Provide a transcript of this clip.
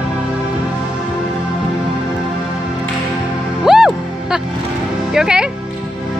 Woo! You okay?